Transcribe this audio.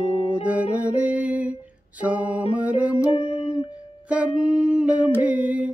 சோதரரே சாமரமும் கர்ணமே.